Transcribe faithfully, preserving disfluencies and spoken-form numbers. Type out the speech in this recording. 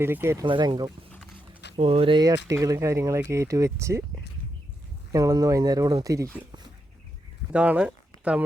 കയറ്റണ രംഗം. ഓരോ അട്ടികളും കാര്യങ്ങളൊക്കെ കയറ്റി വെച്ച് ഞങ്ങളിന്ന് വൈകുന്നേരം ഇവിടെ നിന്ന് തിരിക്കും. ഇതാണ് തമിഴ്.